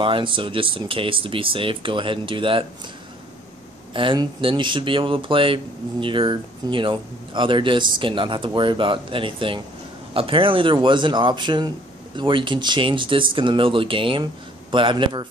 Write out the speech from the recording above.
Fine, so just in case, to be safe, go ahead and do that. And then you should be able to play your, other disc and not have to worry about anything. Apparently there was an option where you can change disc in the middle of the game, but I've never